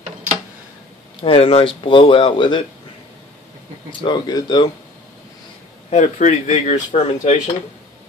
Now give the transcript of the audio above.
I had a nice blowout with it. It's all good though. Had a pretty vigorous fermentation.